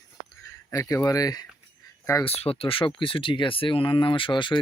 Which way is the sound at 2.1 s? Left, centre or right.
Left.